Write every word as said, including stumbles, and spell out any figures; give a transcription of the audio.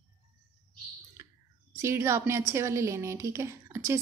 Seeds आपने अच्छे वाले लेने हैं, ठीक है, अच्छे।